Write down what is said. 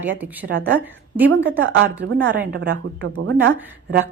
ಕಾರ್ಯಾಧ್ಯಕ್ಷರಾದ ದಿವಂಗತ ಆರ್ ಧ್ರುವನಾರಾಯಣರವರ ಹುಟ್ಟುಹಬ್ಬವನ್ನು.